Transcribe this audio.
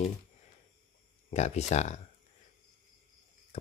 Nggak bisa.